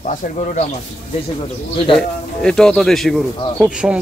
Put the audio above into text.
পাশের গরুটা আমার দেশি গরু। এটাও তো দেশি গরু, খুব সুন্দর।